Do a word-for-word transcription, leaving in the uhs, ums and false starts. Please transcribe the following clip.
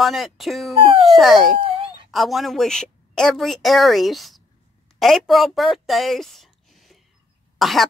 Wanted to say, I want to wish every Aries April birthdays a happy.